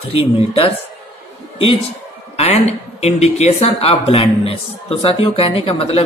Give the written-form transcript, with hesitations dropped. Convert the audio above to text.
3 meters is an indication of blindness. तो साथियों कहने का मतलब